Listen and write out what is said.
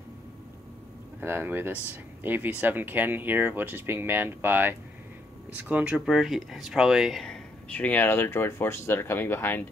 And then we have this AV7 cannon here, which is being manned by this clone trooper. He's probably shooting at other droid forces that are coming behind.